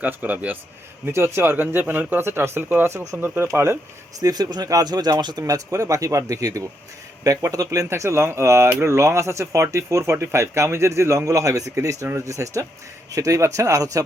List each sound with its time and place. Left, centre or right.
0.0 s speech: right
1.0 s speech: right
3.4 s speech: right
4.2 s speech: right
7.9 s speech: right